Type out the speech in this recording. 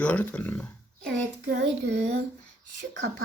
Gördün mü? Evet gördüm. Şu kapağı.